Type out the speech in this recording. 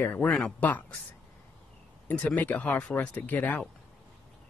We're in a box. And to make it hard for us to get out.